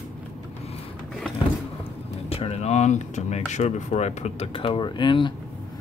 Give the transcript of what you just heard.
Okay, I'm going to turn it on to make sure before I put the cover in.